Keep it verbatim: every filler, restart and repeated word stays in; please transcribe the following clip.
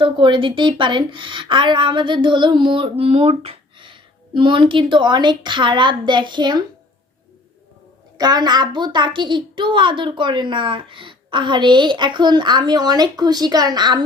তো করে দিতেই পারেন। আর আমাদের ধলুর মুড মন কিন্তু অনেক খারাপ দেখেন, কারণ আব্বু তাকে একটুও আদর করে না। আহারে, এখন আমি অনেক খুশি কারণ আমি।